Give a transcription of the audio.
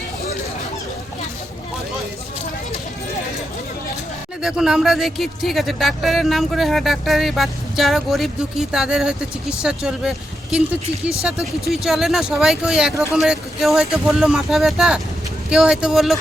দেখুন, আমরা দেখি ঠিক আছে ডাক্তারের নাম করে, হ্যাঁ ডাক্তারের যারা গরিব দুঃখী তাদের হয়তো চিকিৎসা চলবে, কিন্তু চিকিৎসা তো কিছুই চলে না। সবাইকে ওই এক রকমের, কেউ হয়তো বললো মাথা ব্যথা, কেউ হয়তো বললো।